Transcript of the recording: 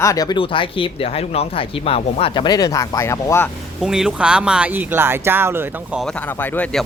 เดี๋ยวไปดูท้ายคลิปเดี๋ยวให้ลูกน้องถ่ายคลิปมาผมอาจจะไม่ได้เดินทางไปนะเพราะว่าพรุ่งนี้ลูกค้ามาอีกหลายเจ้าเลยต้องขอประทานอภัยด้วยเดี๋ยว